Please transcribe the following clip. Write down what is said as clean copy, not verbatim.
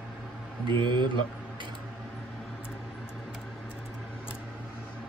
Good luck.